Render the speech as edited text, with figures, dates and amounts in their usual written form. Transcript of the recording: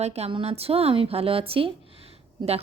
সবাই কেমন আছো? আমি ভালো আছি। দেখো।